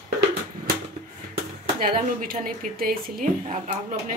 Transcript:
ज़्यादा हम लोग मीठा नहीं पीते इसलिए आप लोग अपने।